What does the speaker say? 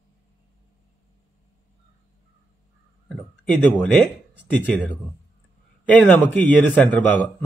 ഇതുപോലെ സ്റ്റിച്ച് ചെയ്തെടുക്കുന്നു. ഇനി നമുക്ക് ഈ ഒരു സെൻറ്റർ ഭാഗം